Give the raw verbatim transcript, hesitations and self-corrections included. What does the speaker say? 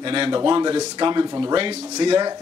And then the one that is coming from the race, see that?